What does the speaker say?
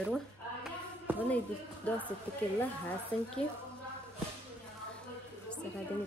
Вони йдуть досить таки легесенькі. Всередині.